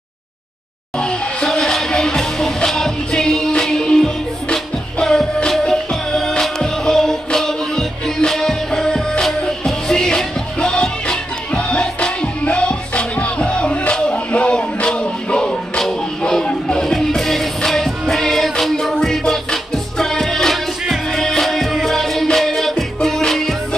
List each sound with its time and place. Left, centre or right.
0.9 s music: centre
1.5 s music: centre
16.8 s music: centre